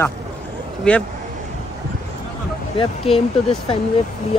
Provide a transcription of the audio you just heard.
We have came to this Fenway Flea.